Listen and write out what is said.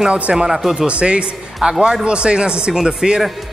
Final de semana a todos vocês. Aguardo vocês nessa segunda-feira.